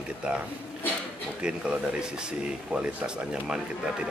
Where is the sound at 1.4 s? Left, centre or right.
Centre.